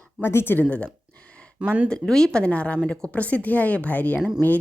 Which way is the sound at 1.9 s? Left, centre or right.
Centre.